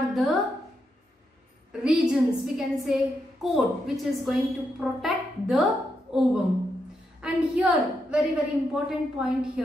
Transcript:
The regions, we can say coat, which is going to protect the ovum. And here, very very important point here.